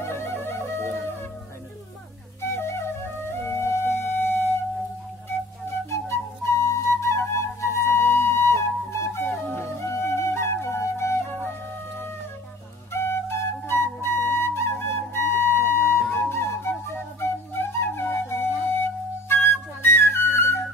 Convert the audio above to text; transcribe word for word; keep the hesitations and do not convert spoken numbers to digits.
(no speech)